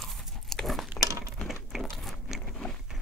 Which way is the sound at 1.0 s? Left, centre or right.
Right.